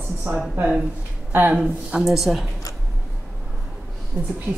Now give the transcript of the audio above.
Inside the bone, and there's a piece.